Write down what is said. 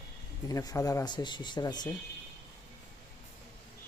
এখানে ফাদার আছে, সিস্টার আছে।